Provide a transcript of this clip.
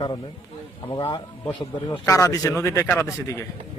কারণে আমাকে বসত বাড়ি নষ্ট। কারা দিছে নদীটা? কারা দিছে দিকে?